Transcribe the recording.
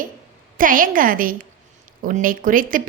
தயங்காதே. உன்னை குறைத்து.